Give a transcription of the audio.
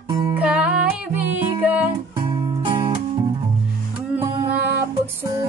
Kaibigan, ang mga pagsubok.